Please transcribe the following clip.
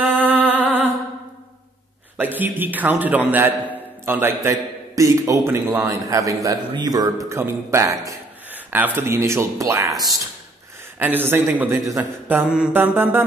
Like he counted on that, on like that big opening line having that reverb coming back after the initial blast. And it's the same thing when they just like bum bum bum bum.